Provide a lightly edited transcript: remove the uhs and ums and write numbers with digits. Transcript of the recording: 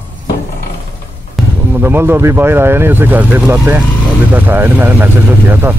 मुजम्मिल तो अभी बाहर आया नहीं, उसे घर से बुलाते हैं, अभी तक आया नहीं, मैंने मैसेज तो किया था।